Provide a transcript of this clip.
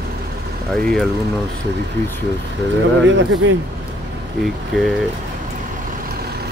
Ahí algunos edificios federales y que.